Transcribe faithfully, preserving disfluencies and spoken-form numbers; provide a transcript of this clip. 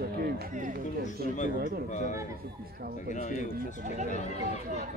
Taky už říkám, to, to, to je to dobře, tak se pískám a pak vždycky nejlíp, tohle, tak.